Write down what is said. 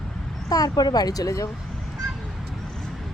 তারপরে বাড়ি চলে যাব।